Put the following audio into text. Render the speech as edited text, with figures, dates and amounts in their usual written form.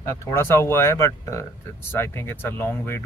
थोड़ा सा हुआ है, but I think it's a long way.